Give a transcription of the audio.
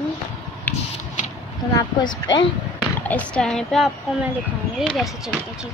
तो मैं आपको इस टाइम पे आपको मैं दिखाऊंगी कैसे चलती है चीज़।